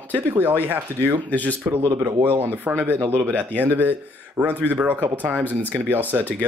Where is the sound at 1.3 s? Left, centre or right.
Left.